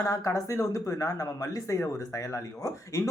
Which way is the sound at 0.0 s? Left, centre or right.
Left.